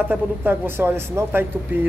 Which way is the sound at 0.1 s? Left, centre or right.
Right.